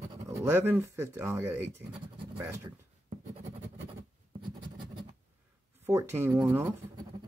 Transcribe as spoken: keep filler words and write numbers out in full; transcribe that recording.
eleven, fifteen. Oh, I got eighteen. Bastard. fourteen, one off.